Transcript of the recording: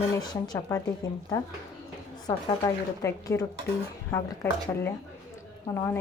Combination ಚಪಾತಿಗಿಂತ ಸಖತ್ತಾಗಿರುತ್ತೆ. ಅಕ್ಕಿ ರೊಟ್ಟಿ, ಹಾಗಲಕಾಯಿ ಪಲ್ಯ, ನಾನ್.